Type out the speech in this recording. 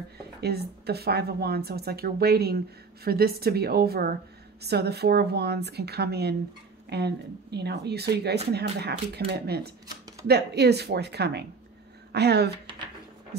Is the Five of Wands. So it's like you're waiting for this to be over so the Four of Wands can come in and, you know, so you guys can have the happy commitment that is forthcoming. I have